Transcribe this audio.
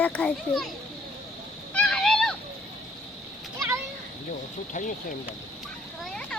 દેખાય છે. જો શું થયું છે એમ દાદા.